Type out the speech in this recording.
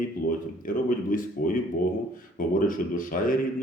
плоті, і робить близькою Богу, говорить, що душа є рідною.